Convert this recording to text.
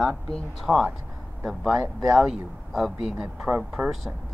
Not being taught the value of being a person.